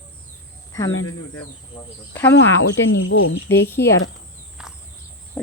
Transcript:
থামেন, থামো, ওইটা নিব দেখি আর।